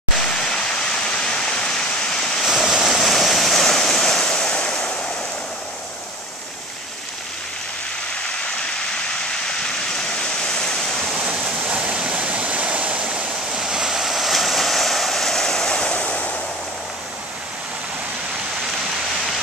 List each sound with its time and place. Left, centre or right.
0.2 s waterfall: centre
2.4 s waves: centre
9.7 s vehicle: centre
11.6 s waterfall: right
11.9 s waterfall: centre
15.9 s a sound: left